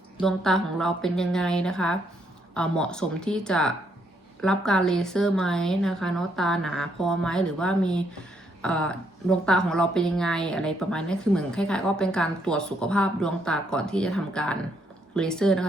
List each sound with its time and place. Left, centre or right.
0.2 s speech: centre